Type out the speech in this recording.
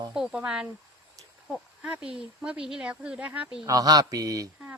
ปลูกประมาณ6 5 ปี เมื่อปีที่แล้วก็คือได้5 ปี เอา5 ปี 5